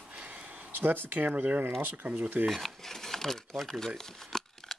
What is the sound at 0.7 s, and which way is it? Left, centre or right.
Speech, right.